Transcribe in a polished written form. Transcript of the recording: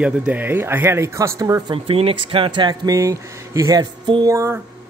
The other day, I had a customer from Phoenix contact me. He had four